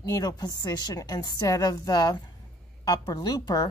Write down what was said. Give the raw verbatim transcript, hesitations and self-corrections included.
needle position instead of the upper looper.